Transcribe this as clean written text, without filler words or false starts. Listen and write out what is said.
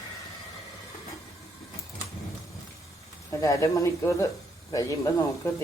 ഒരു അരമണിക്കൂർ കഴിയുമ്പോൾ നമുക്ക്.